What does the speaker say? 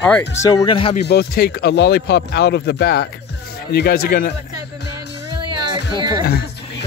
All right, so we're gonna have you both take a lollipop out of the back, and you guys are gonna. What type of man you really are, dear.